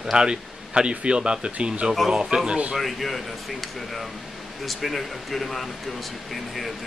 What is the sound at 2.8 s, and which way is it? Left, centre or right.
Speech, centre.